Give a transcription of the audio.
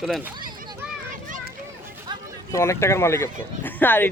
তো অনেক টাকার মালিক আপনি। আর।